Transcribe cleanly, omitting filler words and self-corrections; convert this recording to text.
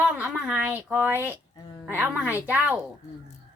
องเอามาให้คอย ให้เอามาให้เจ้า อืม